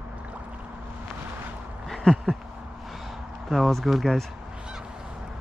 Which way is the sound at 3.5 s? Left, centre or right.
Centre.